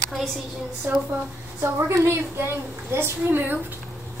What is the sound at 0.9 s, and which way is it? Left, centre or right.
A woman's voice, right.